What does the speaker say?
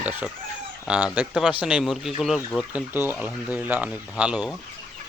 দর্শক, দেখতে পাচ্ছেন এই মুরগিগুলোর গ্রোথ কিন্তু আলহামদুলিল্লাহ অনেক ভালো।